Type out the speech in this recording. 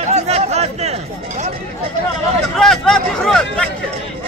Jo'nat pastni.